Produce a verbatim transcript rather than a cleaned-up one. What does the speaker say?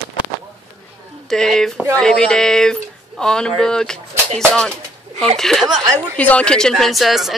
Dave, baby Dave, on a book. He's on. Okay. He's on Kitchen Princess.